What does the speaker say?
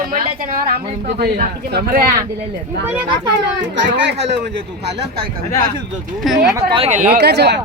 मंडळाच्या नावावर आमलेट पाव खाल्ले, बाकीचे माका दिलेले आहेत. तू काय काय खाल्लं? म्हणजे तू खाल्लं काय काय? उपाशीच होता तू? एकच.